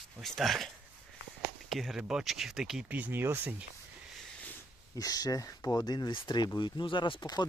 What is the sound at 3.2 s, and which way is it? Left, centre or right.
Speech, right.